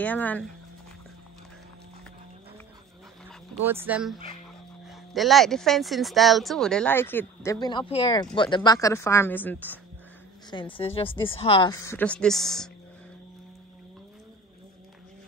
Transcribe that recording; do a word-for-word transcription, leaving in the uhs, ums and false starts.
Yeah, man. Goats them. They like the fencing style too. They like it. They've been up here, but the back of the farm isn't fenced. It's just this half, just this.